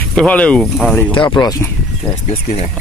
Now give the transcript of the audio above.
Valeu. Valeu. Até a próxima. É, se Deus quiser.